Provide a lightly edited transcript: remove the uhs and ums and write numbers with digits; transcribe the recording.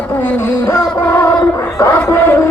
নিরাপদ।